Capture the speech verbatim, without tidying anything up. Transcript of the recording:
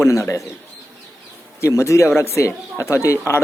નડે છે. જે મજૂરિયા વર્ગ છે અથવા જે આડ.